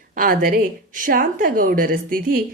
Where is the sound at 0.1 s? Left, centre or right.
Right.